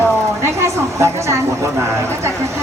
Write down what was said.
ได้แค่สองคน ได้แค่สองคนเท่านั้น ก็จะแค่